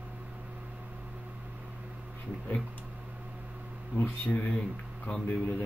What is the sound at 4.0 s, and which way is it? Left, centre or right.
Speech, left.